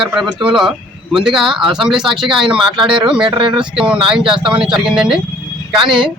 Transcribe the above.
ప్రభుత్వంలో ముందుగా అసెంబ్లీ సాక్షిగా ఆయన మాట్లాడారు, మీటర్ రీడర్స్కి న్యాయం చేస్తామని జరిగిందండి. కానీ